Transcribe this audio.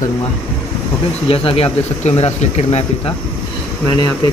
करूँगा। ओके, सो जैसा कि आप देख सकते हो मेरा सिलेक्टेड मैप ये था। मैंने यहाँ पे।